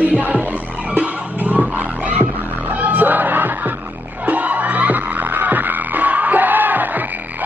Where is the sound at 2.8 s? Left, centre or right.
Right.